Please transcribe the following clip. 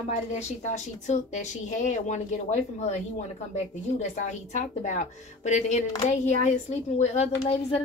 Somebody that she thought she took, that she had, want to get away from her, and he want to come back to you. That's all he talked about. But at the end of the day, he out here sleeping with other ladies of the